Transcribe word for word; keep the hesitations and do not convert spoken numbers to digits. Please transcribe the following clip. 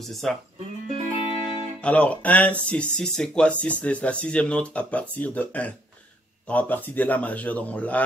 C'est ça. Alors, un, six, six, c'est quoi? six, c'est la sixième note à partir de un. Donc, à partir de la majeur, donc La.